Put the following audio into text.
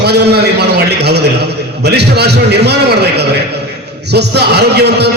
ಸಮಾಜವನ್ನ ನಿರ್ಮಾಣ ಮಾಡ್ಲಿಕ್ಕೆ ಆಗೋದಿಲ್ಲ. ಬಲಿಷ್ಠ ರಾಷ್ಟ್ರ ನಿರ್ಮಾಣ ಮಾಡಬೇಕಾದ್ರೆ ಸ್ವಸ್ಥ ಆರೋಗ್ಯವಂತ.